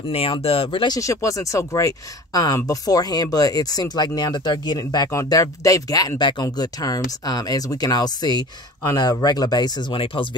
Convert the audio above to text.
Now, the relationship wasn't so great beforehand, but it seems like now that they're getting back on, they've gotten back on good terms, as we can all see on a regular basis when they post.